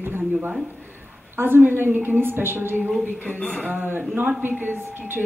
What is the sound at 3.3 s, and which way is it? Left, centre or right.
Speech, left.